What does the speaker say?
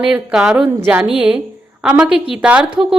কারণ জানিয়ে আমাকে কৃতার্থ।